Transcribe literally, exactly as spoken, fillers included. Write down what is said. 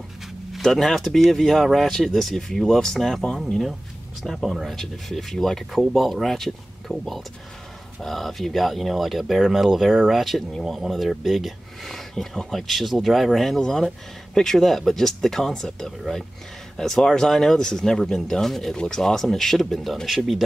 Doesn't have to be a Wiha ratchet. This, if you love Snap-on, you know, Snap-on ratchet. If, if you like a Kobalt ratchet, Kobalt. Uh, if you've got, you know, like a bare metal Vera ratchet and you want one of their big, you know, like chisel driver handles on it, picture that, but just the concept of it, right? As far as I know, this has never been done. It looks awesome. It should have been done. It should be done.